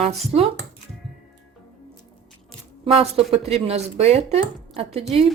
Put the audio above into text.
Масло. Масло потрібно збити, а тоді